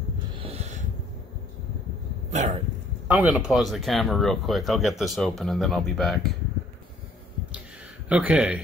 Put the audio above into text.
All right, I'm going to pause the camera real quick. I'll get this open and then I'll be back. Okay,